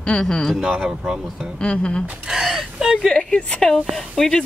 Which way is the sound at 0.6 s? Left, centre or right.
Right.